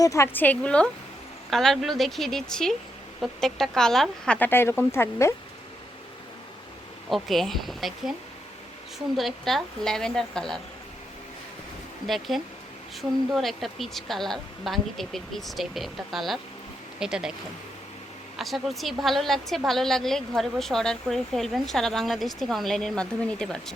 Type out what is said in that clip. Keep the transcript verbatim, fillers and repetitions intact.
থাকছে এগুলো। কালারগুলো দেখিয়ে দিচ্ছি, প্রত্যেকটা কালার, হাতাটা এরকম থাকবে। ওকে, দেখেন সুন্দর একটা ল্যাভেন্ডার কালার, দেখেন সুন্দর একটা পিচ কালার, বাঙ্গি টাইপের পিচ টাইপের একটা কালার। এটা দেখেন, আশা করছি ভালো লাগছে। ভালো লাগলে ঘরে বসে অর্ডার করে ফেলবেন, সারা বাংলাদেশ থেকে অনলাইনের মাধ্যমে নিতে পারছেন।